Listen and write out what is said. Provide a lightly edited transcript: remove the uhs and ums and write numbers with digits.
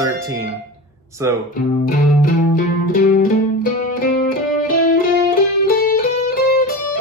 13. So.